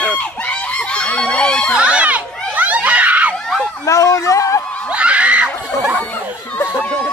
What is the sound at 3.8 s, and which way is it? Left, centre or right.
Speech, left.